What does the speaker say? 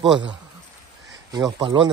Esposa. En los palones.